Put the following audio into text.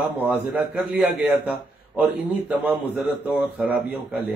मुवाज़ना कर लिया गया था और इन्हीं तमाम मुज़र्रतों और ख़राबियों का।